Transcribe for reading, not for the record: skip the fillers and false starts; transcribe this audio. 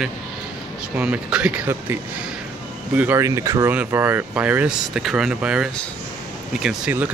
Just want to make a quick update regarding the coronavirus. You can see, look.